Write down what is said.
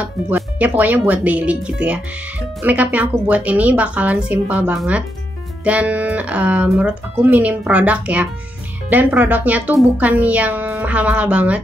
Buat ya pokoknya buat daily gitu ya. Makeup yang aku buat ini bakalan simple banget dan menurut aku minim produk ya. Dan produknya tuh bukan yang mahal-mahal banget.